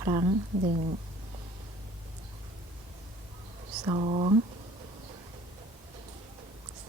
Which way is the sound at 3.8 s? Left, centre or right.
Centre.